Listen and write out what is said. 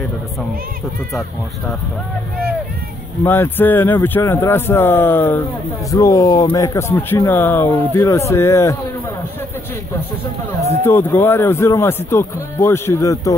Redu, da sem tudi od zadaj malo štartal. Malce neobičajna trasa, zelo mehka smučina, vdira se je. Si to odgovarja oziroma si toliko boljši, da to